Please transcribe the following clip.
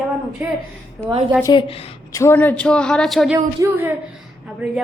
જવાનું છે. તો વાગ્યા છે 6 ને 6, 6:30 જેવું થયું છે. આપણે.